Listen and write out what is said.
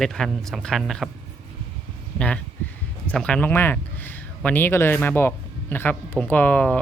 ล็ดพันธุ์สำคัญนะครับ นะ สำคัญมากๆ วันนี้ก็เลยมาบอกนะครับ ผมก็